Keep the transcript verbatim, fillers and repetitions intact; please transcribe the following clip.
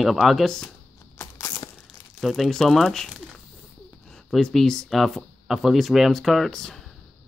Of August. So thank you so much. Please be uh, for, uh, for these Rams cards.